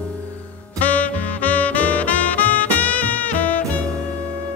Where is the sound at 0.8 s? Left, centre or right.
Left.